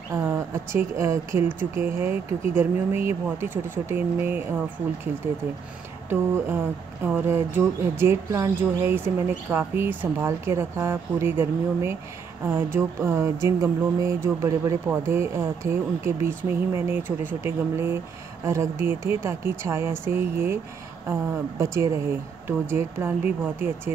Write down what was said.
अच्छे खिल चुके हैं, क्योंकि गर्मियों में ये बहुत ही छोटे छोटे इनमें फूल खिलते थे। तो और जो जेड प्लांट जो है इसे मैंने काफ़ी संभाल के रखा पूरी गर्मियों में। जो जिन गमलों में जो बड़े बड़े पौधे थे उनके बीच में ही मैंने छोटे छोटे गमले रख दिए थे ताकि छाया से ये बचे रहे। तो जेड प्लांट भी बहुत ही अच्छे।